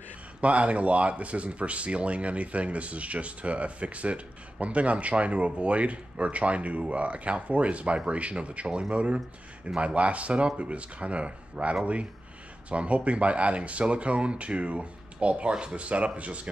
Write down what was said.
Not adding a lot. This isn't for sealing anything. This is just to affix it. One thing I'm trying to avoid or trying to account for is vibration of the trolling motor. In my last setup, it was kind of rattly. So I'm hoping by adding silicone to all parts of the setup is just